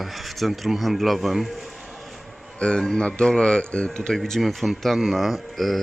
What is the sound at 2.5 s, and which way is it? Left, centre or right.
A man's voice, centre.